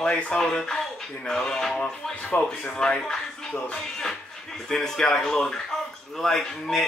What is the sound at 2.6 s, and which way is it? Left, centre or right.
Speech, centre.